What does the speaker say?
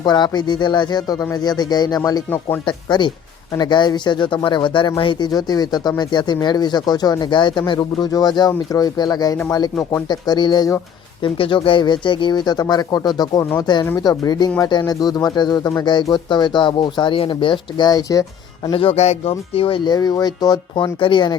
પર આપી દીધેલા છે, તો તમે ત્યાંથી ગાયના માલિકનો કોન્ટેક્ટ કરી અને ગાય વિશે જો તમારે વધારે માહિતી જોતી હોય તો તમે ત્યાંથી મેળવી શકો છો. અને ગાય તમે રૂબરૂ જોવા જાઓ મિત્રો, એ પહેલાં ગાયના માલિકનો કોન્ટેક્ટ કરી લેજો, કેમ કે જો ગાય વેચાઈ ગઈ હોય તો તમારે ખોટો ધક્કો ન થાય. અને મિત્રો, બ્રીડિંગ માટે અને દૂધ માટે જો તમે ગાય ગોતતા હોય તો આ બહુ સારી અને બેસ્ટ ગાય છે. અને જો ગાય ગમતી હોય, લેવી હોય તો જ ફોન કરી અને.